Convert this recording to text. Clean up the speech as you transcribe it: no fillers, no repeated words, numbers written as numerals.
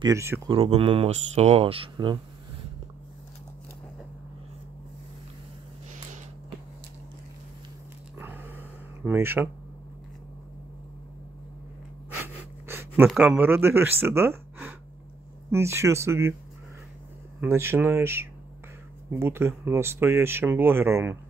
Персику робимо масаж, да? Миша? На камеру дивишся, да? Нічого собі. Починаєш бути настоящим блогером.